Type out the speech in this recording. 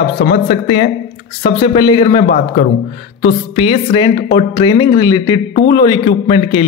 आप समझ सकते हैं। सबसे पहले अगर मैं बात करूं तो स्पेस रेंट और training related tool और इक्विपमेंट के।